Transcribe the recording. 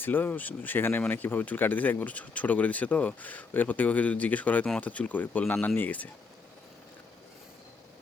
সেখানে মানে কীভাবে চুল কাটে দিয়েছে, একবার ছোটো করে দিচ্ছে। তো এরপর থেকে ওকে যদি জিজ্ঞেস করা হয় তোমার মাথার চুল কই, বলে নান্না নিয়ে গেছে।